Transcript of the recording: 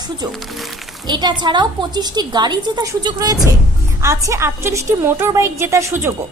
সুযোগ। এটা ছাড়াও 25টি গাড়ি জেতার সুযোগ রয়েছে, আছে 48টি মোটর বাইক জেতার সুযোগও।